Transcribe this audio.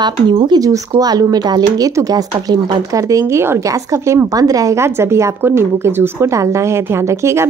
आप नींबू के जूस को आलू में डालेंगे तो गैस का फ्लेम बंद कर देंगे और गैस का फ्लेम बंद रहेगा जब भी आपको नींबू के जूस को डालना है। ध्यान रखिएगा,